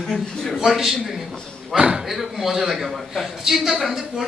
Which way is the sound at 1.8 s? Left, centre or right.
Right.